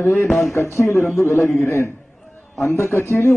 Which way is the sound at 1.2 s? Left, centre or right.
Left.